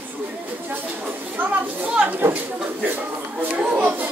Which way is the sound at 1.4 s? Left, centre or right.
Right.